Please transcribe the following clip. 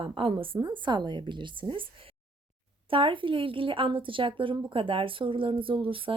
Almasını sağlayabilirsiniz. Tarif ile ilgili anlatacaklarım bu kadar. Sorularınız olursa